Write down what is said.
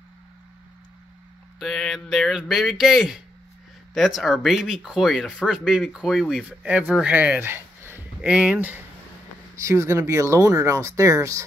And there's Baby K. That's our baby koi, the first baby koi we've ever had. And she was going to be a loner downstairs.